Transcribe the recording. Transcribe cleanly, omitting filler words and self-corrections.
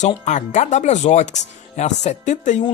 HW Exotics, é a 71.